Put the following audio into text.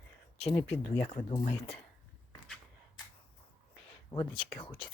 Чи не піду, як ви думаєте? Водички хочеться.